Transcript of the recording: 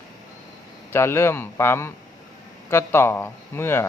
จะเริ่มปั๊ม ก็ต่อเมื่อ